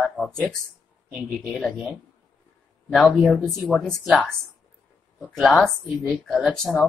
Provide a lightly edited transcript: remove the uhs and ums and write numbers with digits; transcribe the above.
Objects in detail again. Now we have to see what is class. So class is a collection of